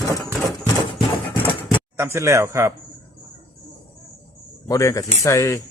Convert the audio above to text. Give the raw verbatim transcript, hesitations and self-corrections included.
ตำเสร็จแล้วครับ บ่แดงกับสีใส่